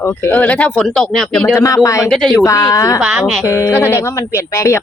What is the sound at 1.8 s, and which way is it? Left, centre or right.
Speech, left.